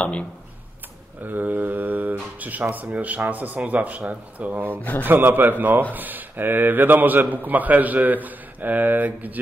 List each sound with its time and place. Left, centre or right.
0.0 s speech: left
1.2 s mantra: right
2.7 s a man's voice: right
4.6 s speech: left
5.0 s a man's voice: right